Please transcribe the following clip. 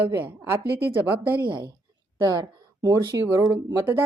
आहे, आपली ती जबाबदारी आहे. तर मोर्शी वरुड मतदार.